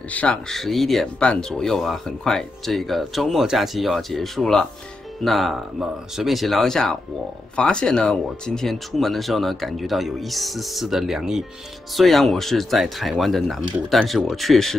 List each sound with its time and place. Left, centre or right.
0.1 s speech: centre